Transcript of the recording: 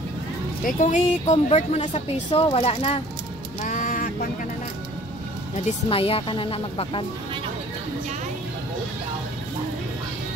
Kaya kung i-convert mo na sa piso, wala na. Makuan ka na na. Nadismaya ka na na magbakal.